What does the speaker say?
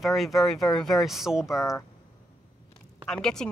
Very, very, very, very sober. I'm getting